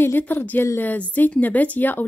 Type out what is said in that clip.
لتر ديال الزيت النباتية او.